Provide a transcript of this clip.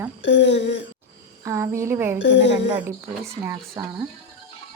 ആവിയിൽ വേവിക്കുന്ന രണ്ട് അടിപൊളി സ്നാക്സാണ്.